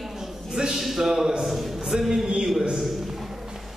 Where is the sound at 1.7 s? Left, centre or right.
Centre.